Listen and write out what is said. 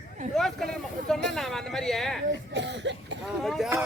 Rose colour சொன்னேன் நான் அந்த மாதிரியே. பாத்தியா?